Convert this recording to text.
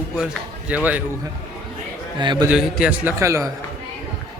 ઉપર જવાય એવું છે. અહીંયા બધો ઇતિહાસ લખેલો છે.